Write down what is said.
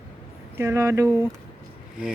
เดี๋ยวรอดู